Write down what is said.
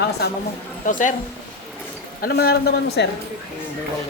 Kasama mo. Ikaw, sir. Ano mararamdaman mo, sir?